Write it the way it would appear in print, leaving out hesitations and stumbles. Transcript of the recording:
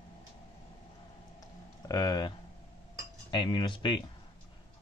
A minus B.